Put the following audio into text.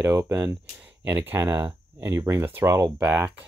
Open, and it kind of, and you bring the throttle back.